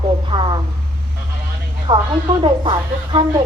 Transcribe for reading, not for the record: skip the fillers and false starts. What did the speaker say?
เดินทาง ขอให้ผู้โดยสารทุกท่านเดิน